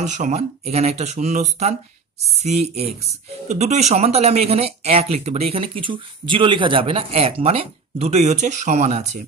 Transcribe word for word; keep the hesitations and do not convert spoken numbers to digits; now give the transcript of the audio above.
সমান এখানে একটা শূন্যস্থান সি এক্স। তো দুটোই সমান, তাহলে আমি এখানে এক লিখতে পারি, এখানে কিছু জিরো লেখা যাবে না, এক মানে দুটোই হচ্ছে সমান আছে।